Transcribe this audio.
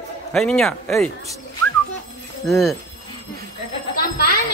Hey, niña, hey.